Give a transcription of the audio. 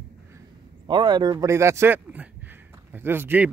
All right, everybody, that's it. This is G.